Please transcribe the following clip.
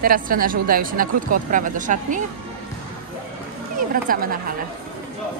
Teraz trenerzy udają się na krótką odprawę do szatni i wracamy na halę.